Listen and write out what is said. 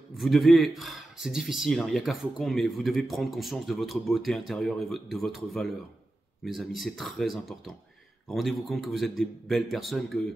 Vous devez, c'est difficile, hein, il n'y a qu'à faucon, mais vous devez prendre conscience de votre beauté intérieure et de votre valeur, mes amis, c'est très important. Rendez-vous compte que vous êtes des belles personnes, que